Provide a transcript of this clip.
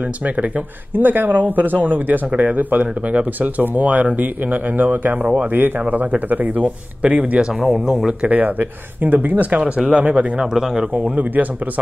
லென்ஸுமே கிடைக்கும். இந்த கேமராவும் பெருசாக ஒன்றும் வித்தியாசம் கிடையாது. 18 mega pixel. So 3000D என்ன கேமராவோ அதே கேமரா தான் கிட்டத்தட்ட இதுவும். பெரிய வித்தியாசம்னா ஒன்றும் உங்களுக்கு கிடையாது. இந்த பிகினர்ஸ் கேமராஸ் எல்லாமே பார்த்தீங்கன்னா அப்படி தாங்க இருக்கும். ஒன்றும் வித்தியாசம் பெருசாக.